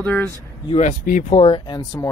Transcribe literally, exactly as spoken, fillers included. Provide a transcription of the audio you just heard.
Holders, U S B port, and some more.